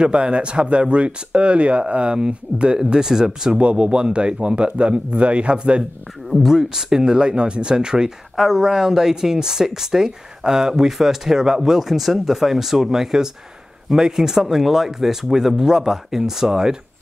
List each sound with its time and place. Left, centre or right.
0.0 s speech: right
3.5 s speech: right
6.3 s speech: centre